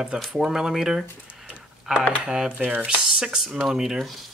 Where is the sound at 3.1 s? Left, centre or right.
Centre.